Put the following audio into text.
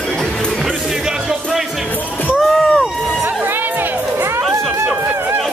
Let me see you guys go crazy. Woo! Go crazy. Close up, sir.